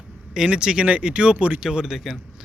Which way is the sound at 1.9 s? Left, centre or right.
Centre.